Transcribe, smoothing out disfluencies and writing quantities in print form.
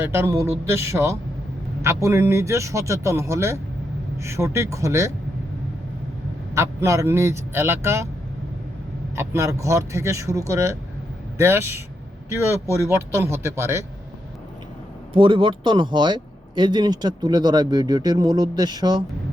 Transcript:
এটার মূল উদ্দেশ্য, আপনি নিজে সচেতন হলে, সঠিক হলে আপনার নিজ এলাকা, আপনার ঘর থেকে শুরু করে দেশ কীভাবে পরিবর্তন হতে পারে, পরিবর্তন হয়, এই জিনিসটা তুলে ধরা ভিডিওটির মূল উদ্দেশ্য।